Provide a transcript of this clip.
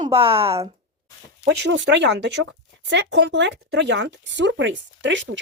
Почну з трояндочок. Це комплект троянд сюрприз. Три штучки.